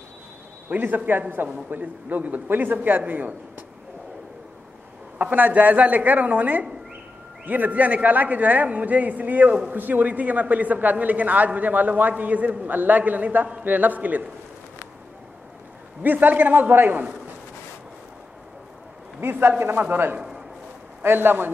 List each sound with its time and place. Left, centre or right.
0.7 s a man's voice: right
5.2 s a man's voice: right
16.0 s a man's voice: right
19.9 s a man's voice: right
20.2 s a sound: centre
21.0 s a man's voice: right